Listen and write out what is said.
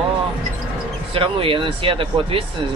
Но все равно я на себя такую ответственность.